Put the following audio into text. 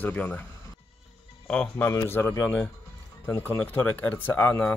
Zrobione. O, mamy już zarobiony ten konektorek RCA na